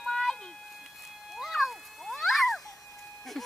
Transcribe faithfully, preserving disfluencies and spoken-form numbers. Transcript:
Маленький.